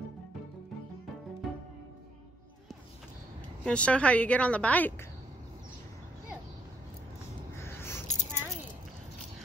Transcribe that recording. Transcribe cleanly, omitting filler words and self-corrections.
I'm gonna show how you get on the bike.